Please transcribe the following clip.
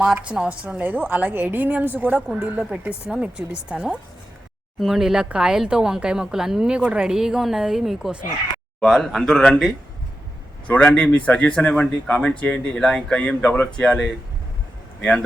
మార్చిన అవసరం లేదు. అలాగే ఎడీనియమ్స్ కూడా కుండీల్లో పెట్టిస్తున్నాం, మీకు చూపిస్తాను. ఇంకోండి, ఇలా కాయలతో వంకాయ మొక్కలు అన్నీ కూడా రెడీగా ఉన్నాయి మీకోసం. వాళ్ళు అందరూ రండి, చూడండి, మీ సజెషన్ ఇవ్వండి, కామెంట్ చేయండి, ఇలా ఇంకా ఏం డెవలప్ చేయాలి మీ అందరూ.